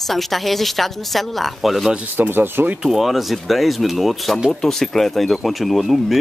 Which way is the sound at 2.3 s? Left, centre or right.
Right.